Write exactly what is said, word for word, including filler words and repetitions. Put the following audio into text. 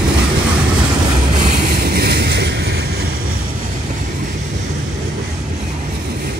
(no speech)